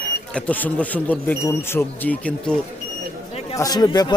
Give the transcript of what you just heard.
এত সুন্দর সুন্দর বেগুন সবজি, কিন্তু আসলে ব্যাপার।